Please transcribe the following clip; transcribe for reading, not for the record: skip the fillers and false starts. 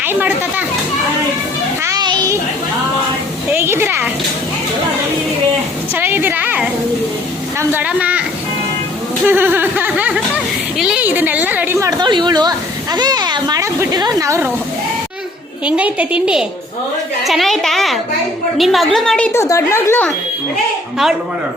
Hi ಮಾಡು ತಾತ. Hi, ಹೇಗಿದ್ದೀರಾ? ಚೆನ್ನಾಗಿದ್ದೀರಾ? ನಮ್ಮ ದೊಡ್ಡಮ್ಮ ಇಲ್ಲಿ ಇದನ್ನೆಲ್ಲ ರೆಡಿ ಮಾಡ್ದವಳು ಇವಳು. ಅದೇ ಮಾಡಕ್ ಬಿಟ್ಟಿರೋ ನಾವು. ಹೆಂಗೈತೆ ತಿಂಡಿ? ಚೆನ್ನಾಗೈತಾ? ನಿಮ್ಮ ಮಗಳು ಮಾಡಿದ್ದು, ದೊಡ್ಡ ಮಗಳು ಅವಳು.